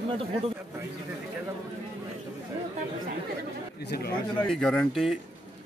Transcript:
Guarantee.